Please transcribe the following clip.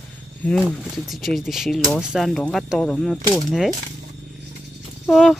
Ừ, tôi chỉ lỗ san đóng cái to đó nó tua đấy. Ô.